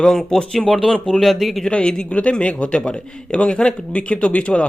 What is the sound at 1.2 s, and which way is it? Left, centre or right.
Speech, centre.